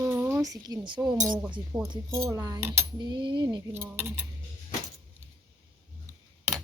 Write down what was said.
อ้ สิกินโซ่หมู่ก็สิโพดสิโพหลายดีนี่พี่น้อง.